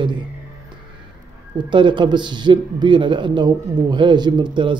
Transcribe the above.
والطريقة باش سجل بين على انه مهاجم من الطراز.